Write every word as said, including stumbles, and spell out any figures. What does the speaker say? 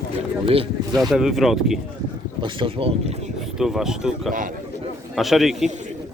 Mówi? Za te wywrotki. Po sto złotych. Stuwa sztuka. A szariki?